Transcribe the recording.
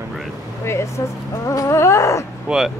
Wait, it says. What?